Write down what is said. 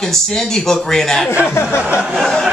Sandy Hook reenactment.